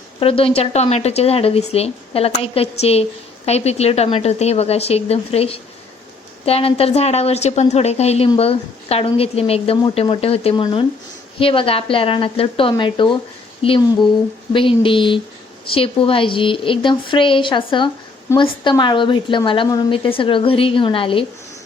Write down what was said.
परत दोन चार टोमॅटोचे झाडं दिसले, त्याला काही कच्चे काही पिकले टोमॅटो होते. हे बघा, असे एकदम फ्रेश. त्यानंतर झाडावरचे पण थोडे काही लिंब काढून घेतले मी, एकदम मोठे मोठे होते म्हणून. हे बघा, आपल्या रानातलं टोमॅटो, लिंबू, भेंडी, शेपू भाजी एकदम फ्रेश असं मस्त माळवं भेटलं मला, म्हणून मी ते सगळं घरी घेऊन आले.